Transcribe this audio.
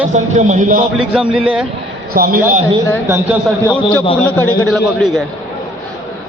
असंख्य महिला पब्लिक जमलेली आहे. सामील आहेत, त्यांच्यासाठी आपल्याला रोडच्या पूर्ण कडेकडेला पब्लिक आहे.